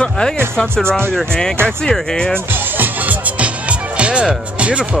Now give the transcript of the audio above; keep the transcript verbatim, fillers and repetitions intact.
I think there's something wrong with your hand. Can I see your hand? Yeah, beautiful.